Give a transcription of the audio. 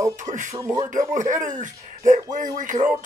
I'll push for more double headers. That way we can all